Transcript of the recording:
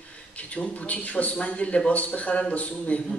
که تو اون بوتیک واسه من یه لباس بخرن واسه اون مهمونی.